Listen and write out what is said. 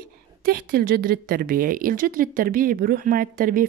تحت الجذر التربيعي، الجذر التربيعي بروح مع التربيع.